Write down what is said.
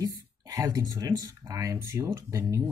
Health insurance. I am sure the new